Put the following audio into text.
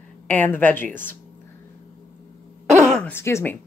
and the veggies. Excuse me.